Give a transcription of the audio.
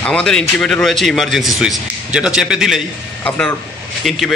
আমাদের ইনকিউবেটর রয়েছে emergency switch, যেটা চেপে দিলেই আপনার ইনকিউবেটর।